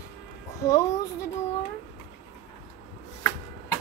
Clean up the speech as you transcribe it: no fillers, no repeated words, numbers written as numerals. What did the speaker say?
Close the door.